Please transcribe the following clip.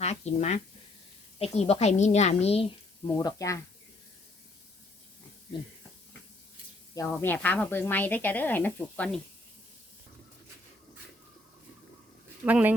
พากินมา แต่กี้บ่ใครมีเนื้อมีหมูดอกจ้า นี่ เดี๋ยวแม่พามาเบิ่งใหม่ได้อจ้าเด้อให้มันสุกก่อนนี่ บางหนึ่ง